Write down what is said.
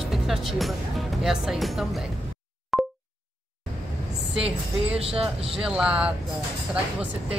Expectativa essa aí também. Cerveja gelada. Será que você tem?